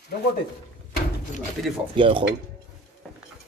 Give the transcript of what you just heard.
Da nga koo tëj. Tëjil foofu. Yaay xool.